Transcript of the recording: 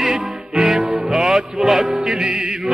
и стать властелином.